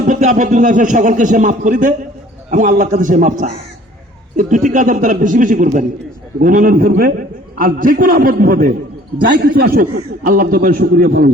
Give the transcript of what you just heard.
প্রতি আপদ বিপদ আসে সকলকে সে মাফ করে দেয় এবং আল্লাহর কাছে সে মাফ চায়। এই দুটি কাজ আপনারা বেশি বেশি করবেন ঘুমানোর পূর্বে, আর যে কোনো আপদ বিপদে যাই কিছু আসুক আল্লাহ দরবারে শুকরিয়া পালন।